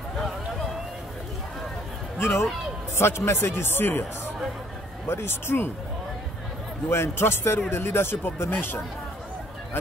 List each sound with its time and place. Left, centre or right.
2.1 s speech: left
5.0 s speech: left
6.9 s speech: left